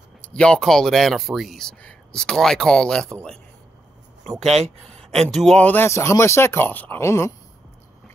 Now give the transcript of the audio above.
Y'all call it antifreeze. It's glycol ethylene. Okay? And do all that. So how much that costs? I don't know.